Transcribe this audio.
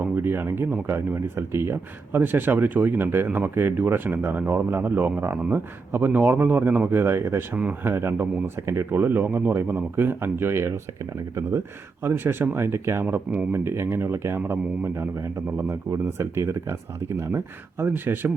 Video ആണെങ്കിൽ നമുക്ക് അതിന് വേണ്ടി സെലക്ട് ചെയ്യാം. അതിനുശേഷം അവർ ചോദിക്കുന്നുണ്ട് നമുക്ക് ഡ്യൂറേഷൻ എന്താണ്, നോർമലാണോ ലോങ്ങർ ആണെന്ന്. അപ്പോൾ നോർമൽ എന്ന് പറഞ്ഞാൽ നമുക്ക് ഏകദേശം 2-3 സെക്കൻഡ് കിട്ടുള്ളൂ. ലോങ്ങർ എന്ന് പറയുമ്പോൾ നമുക്ക് 5-7 സെക്കൻഡാണ് കിട്ടുന്നത്. അതിനുശേഷം അതിന്റെ ക്യാമറ മൂവ്മെൻറ്റ്, എങ്ങനെയുള്ള ക്യാമറ മൂവ്മെൻറ്റാണ് വേണ്ടെന്നുള്ളത് നമുക്ക് ഇവിടുന്ന് സെലക്ട് ചെയ്തെടുക്കാൻ സാധിക്കുന്നതാണ്. അതിനുശേഷം.